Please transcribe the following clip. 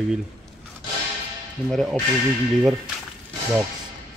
Wheel, ये हमारे operating liver box.